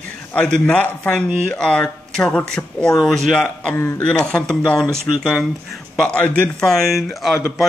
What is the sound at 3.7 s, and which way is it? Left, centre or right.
Speech, left.